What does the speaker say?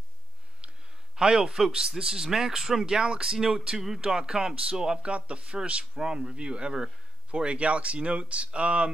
Hi, folks, this is Max from GalaxyNote2Root.com. So I've got the first ROM review ever for a Galaxy Note.